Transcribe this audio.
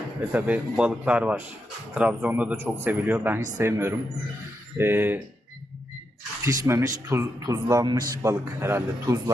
Ve tabi balıklar var. Trabzon'da da çok seviliyor. Ben hiç sevmiyorum. Pişmemiş, tuzlanmış balık herhalde. Tuzla.